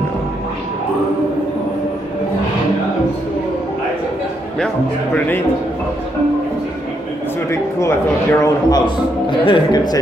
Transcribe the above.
Yeah, pretty neat. This would be cool at your own house. You could say.